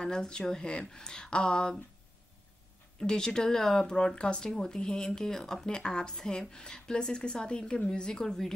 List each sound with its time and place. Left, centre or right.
0.0 s speech: centre
3.0 s speech: centre